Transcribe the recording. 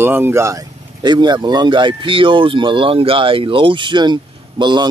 Malunggay. They even got malunggay pills, malunggay lotion, malunggay.